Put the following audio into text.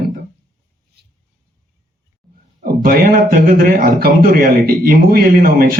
ಅಂತ. ಭಯನ ತೆಗೆದ್ರೆ ಅದು come to reality. ಈ ಮೂವಿಯಲ್ಲಿ ನಾವು ಮೆನ್ಷನ್.